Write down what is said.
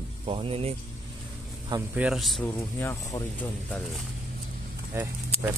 Pohon ini hampir seluruhnya horizontal.